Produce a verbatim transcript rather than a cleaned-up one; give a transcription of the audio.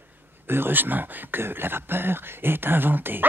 Heureusement que la vapeur est inventée.